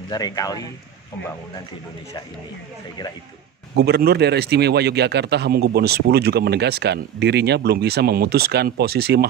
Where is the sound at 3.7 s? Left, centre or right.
Right.